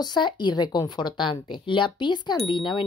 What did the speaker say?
Y reconfortante. La pisca andina.